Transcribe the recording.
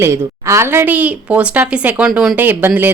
లేదు. Already post office account ఉంటే ఇబ్బంది లేదు.